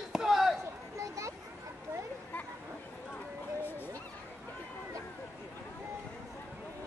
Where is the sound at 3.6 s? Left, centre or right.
Left.